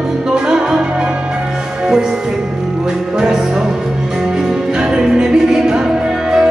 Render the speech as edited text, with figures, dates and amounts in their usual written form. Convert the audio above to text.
Abandonado, pues tengo el corazón en carne viva.